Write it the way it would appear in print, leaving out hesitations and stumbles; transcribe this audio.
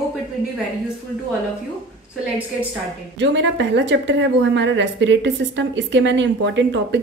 Hope it will be very useful to all of you. So let's get started. जो मेरा पहला chapter है वो है हमारा रेस्पिरेटरी सिस्टम। इसके मैंने इंपॉर्टेंट टॉपिक